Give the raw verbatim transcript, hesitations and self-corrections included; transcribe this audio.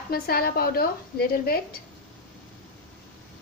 Masala powder, little bit.